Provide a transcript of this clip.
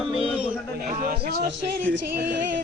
আরশের চেয়ে।